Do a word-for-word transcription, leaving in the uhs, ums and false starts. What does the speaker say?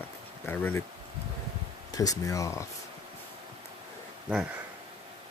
That really pissed me off. Nah.